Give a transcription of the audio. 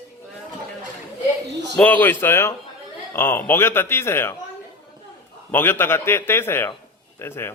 뭐 하고 있어요? 먹였다 떼세요. 먹였다가 떼세요. 떼세요.